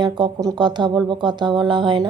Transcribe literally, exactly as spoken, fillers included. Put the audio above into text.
আর কখন কথা বলবো, কথা বলা হয় না।